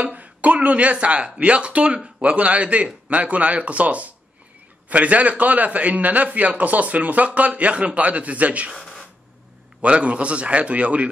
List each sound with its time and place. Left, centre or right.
0.0 s a man's voice: right
8.7 s a sound: centre
9.8 s a man's voice: right